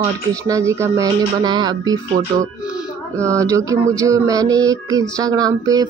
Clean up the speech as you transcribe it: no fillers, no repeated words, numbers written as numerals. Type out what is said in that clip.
और कृष्णा जी का मैंने बनाया अभी फ़ोटो, जो कि मैंने एक इंस्टाग्राम पे।